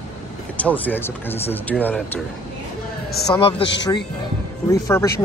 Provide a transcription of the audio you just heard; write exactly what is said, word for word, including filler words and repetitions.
You can tell it's the exit because it says do not enter. Some of the street refurbishment.